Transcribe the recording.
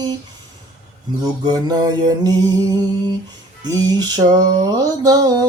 મૃગનયની ઈષદ.